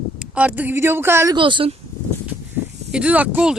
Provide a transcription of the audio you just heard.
Artık video bu kadarlık olsun. 7 dakika oldu.